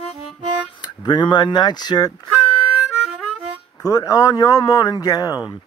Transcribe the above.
Bring my nightshirt. Put on your morning gown.